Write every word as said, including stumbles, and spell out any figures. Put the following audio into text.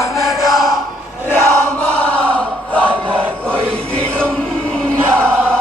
രാമ തല കൊയ്തിടും.